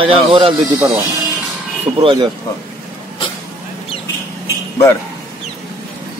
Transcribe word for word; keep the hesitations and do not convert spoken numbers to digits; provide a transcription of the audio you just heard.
माझ्या अंगावर आली होती परवा सुपरवायझर. बर.